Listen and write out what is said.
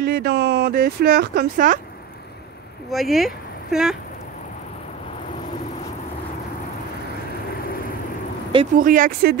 Il est dans des fleurs comme ça. Vous voyez, plein. Et pour y accéder,